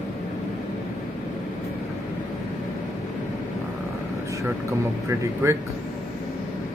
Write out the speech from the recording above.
Should come up pretty quick.